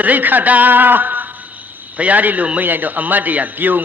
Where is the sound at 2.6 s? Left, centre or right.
Right.